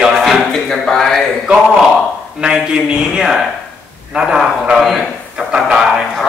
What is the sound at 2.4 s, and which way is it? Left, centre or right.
A man's voice, centre.